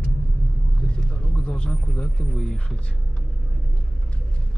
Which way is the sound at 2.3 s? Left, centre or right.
Centre.